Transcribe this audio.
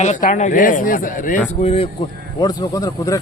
Race ಓಡಿಸ್ಬೇಕು ಅಂದ್ರೆ ಕುದುರೆ.